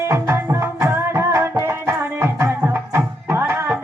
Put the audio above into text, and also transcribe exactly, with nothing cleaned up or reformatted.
நன்னும் தானே நானே நன்னும்.